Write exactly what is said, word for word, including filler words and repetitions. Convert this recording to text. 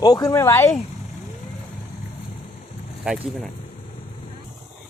โอ้ขึ้นไม่ไหว ถ่ายคลิปไปหน่อย